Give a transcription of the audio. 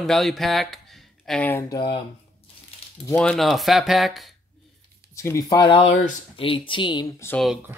Value pack and one fat pack. It's going to be $5 a team. So